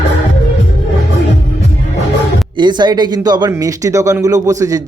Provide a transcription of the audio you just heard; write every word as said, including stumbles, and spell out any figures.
এই সাইডে কিন্তু আবার মিষ্টি দোকানগুলো বসেছে।